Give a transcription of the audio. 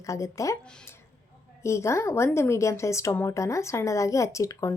ಆಗುತ್ತೆ. ಈಗ ಒಂದು ಮೀಡಿಯಮ್ ಸೈಜ್ ಟೊಮೊಟೊನ ಸಣ್ಣದಾಗಿ ಹಚ್ಚಿಟ್ಕೊಂಡು.